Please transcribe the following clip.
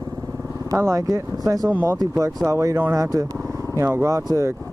I like it. It's a nice little multiplex. That way you don't have to, you know, go out to